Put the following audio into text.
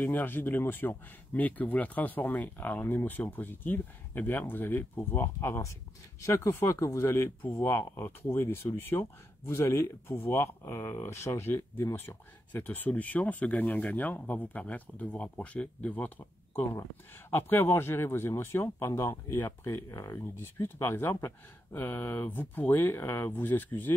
L'énergie de l'émotion, mais que vous la transformez en émotion positive, eh bien, vous allez pouvoir avancer. Chaque fois que vous allez pouvoir trouver des solutions, vous allez pouvoir changer d'émotion. Cette solution, ce gagnant-gagnant, va vous permettre de vous rapprocher de votre conjoint. Après avoir géré vos émotions, pendant et après une dispute par exemple, vous pourrez vous excuser.